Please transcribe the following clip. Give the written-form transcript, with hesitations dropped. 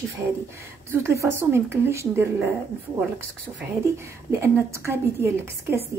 في هادي. De toutes les façons ما يمكنليش ندير نفور الكسكسو في هادي، لأن التقابي ديال الكسكاس.